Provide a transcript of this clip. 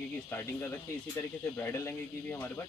की स्टार्टिंग कर रखी है। इसी तरीके से ब्राइडल लहंगे की भी हमारे पास।